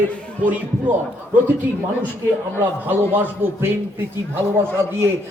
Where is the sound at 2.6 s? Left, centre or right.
Right.